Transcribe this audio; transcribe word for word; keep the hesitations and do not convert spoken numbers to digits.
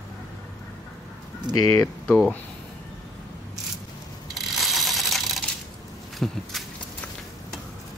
Gitu.